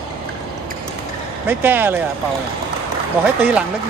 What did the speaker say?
ไม่แก้เลยอ่ะเปาเนี่ย บอกให้ตีหลังลึก